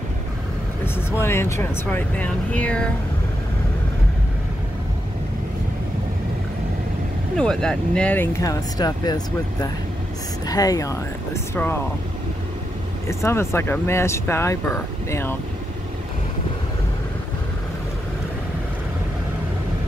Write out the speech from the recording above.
This is one entrance right down here. I don't know what that netting kind of stuff is with the hay on it, the straw. It's almost like a mesh fiber down.